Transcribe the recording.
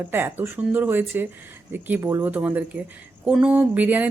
এত সুন্দর হয়েছে যে কি বলবো তোমাদেরকে। কোনো বিরিয়ানি।